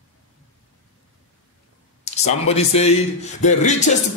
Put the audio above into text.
Somebody said the richest